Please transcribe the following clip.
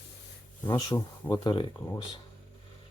Нашу батарейку. Ось.